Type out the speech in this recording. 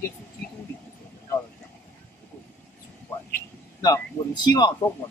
耶稣基督里面所得到的奖赏不会穷坏。那我们希望说我们。